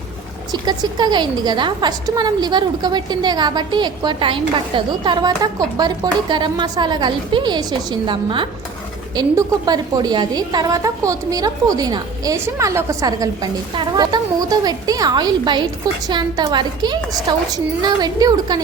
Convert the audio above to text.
చిక్క చిక్కగా అయింది కదా. ఫస్ట్ మనం లివర్ ఉడకబెట్టిందే కాబట్టి ఎక్కువ టైం పట్టదు. తర్వాత కొబ్బరి పొడి, గరం మసాలా కలిపి వేసేసిందమ్మ, ఎండు కొబ్బరి పొడి అది. తర్వాత కొత్తిమీర, పుదీనా వేసి మళ్ళీ ఒకసారి కలపండి. తర్వాత మూత పెట్టి ఆయిల్ బయటకు వచ్చేంత వరకు స్టవ్ చిన్న పెట్టి.